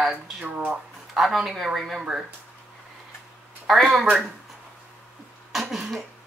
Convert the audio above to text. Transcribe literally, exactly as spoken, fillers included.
I don't even remember. I remember.